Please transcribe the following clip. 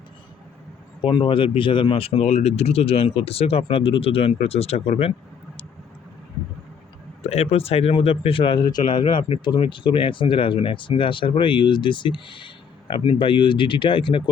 15,000 20,000 মানুষ কিন্তু অলরেডি দ্রুত জয়েন করতেছে। তো আপনারা দ্রুত জয়েন করার চেষ্টা করবেন। তো এরপর সাইটের মধ্যে আপনি সরাসরি চলে আসবেন। আপনি প্রথমে কী করবেন, এক্সচেঞ্জে আসবেন। এক্সচেঞ্জে আসার পরে ইউএসডিসি আপনি বা ইউএসডিটিটা এখানে।